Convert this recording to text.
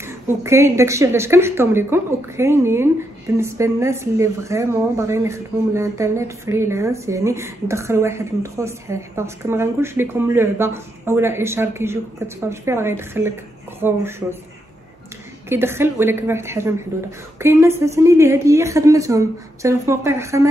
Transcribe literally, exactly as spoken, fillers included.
وكاين داكشي علاش كنحطهم لكم. وكاينين بالنسبة للناس اللي vraiment باغيين يخدموا من الإنترنت freelance، يعني ندخل واحد المدخول صحيح، parce que ما غنقولش لكم لعبه اولا اشهار كيجيك كتفرج فيه راه غيدخل لك grand chose، كيدخل ولكن واحد الحاجة محدودة. وكاين ناس ثاني اللي هذه هي خدمتهم، مثلا في موقع.